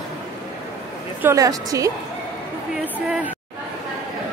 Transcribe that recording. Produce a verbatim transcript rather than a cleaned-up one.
চলে আসছি।